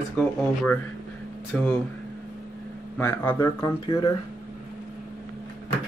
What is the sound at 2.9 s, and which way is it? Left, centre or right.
Speech, centre.